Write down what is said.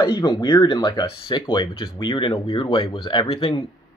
Even weird in like a sick way, but just weird in a weird way, was everything.